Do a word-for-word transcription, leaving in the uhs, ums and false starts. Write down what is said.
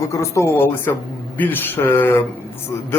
Використовувалися більш е, з-